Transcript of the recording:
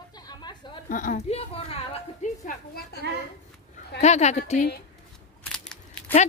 Amazon. Heeh. Dia apa ora? Lak gedhe gak kuat aku. Gak gede. Gak.